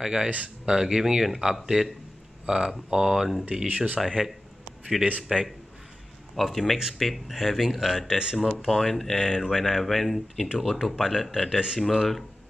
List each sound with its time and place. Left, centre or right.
0.0 s speech: centre
2.4 s speech: centre
3.4 s speech: right
5.0 s a man's voice: right
6.3 s speech: centre
11.5 s speech: centre